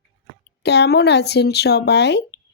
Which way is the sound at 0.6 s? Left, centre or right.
Left.